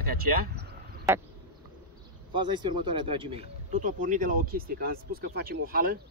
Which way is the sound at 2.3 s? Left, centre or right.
Centre.